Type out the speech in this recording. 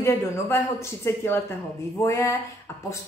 Jde do nového 30letého vývoje a